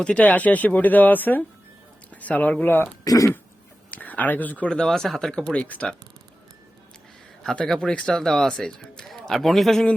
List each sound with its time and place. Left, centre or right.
0.0 s speech: centre
3.0 s speech: left
3.9 s speech: centre
7.4 s speech: centre